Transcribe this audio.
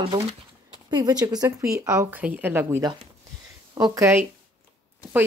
Album. Poi invece questa qui, ah ok, è la guida. Ok, poi.